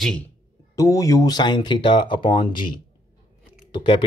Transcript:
G, 2u sine theta upon g। तो capital